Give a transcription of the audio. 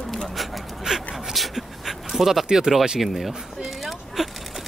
호다닥 뛰어 들어가시겠네요. 들려?